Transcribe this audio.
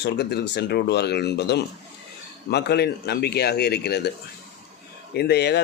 சொர்க்கத்திற்கு சென்று விடுவார்கள் என்பதும் மக்களின் நம்பிக்கையாக இருக்கிறது. இந்த.